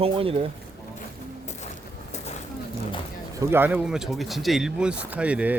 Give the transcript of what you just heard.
정원이래. 저기 안에 보면 저기 진짜 일본 스타일의.